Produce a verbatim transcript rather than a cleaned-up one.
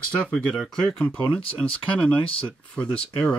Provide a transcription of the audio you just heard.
Next up, we get our clear components, and it's kinda nice that for this era,